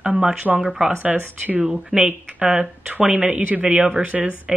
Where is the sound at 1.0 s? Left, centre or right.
Right.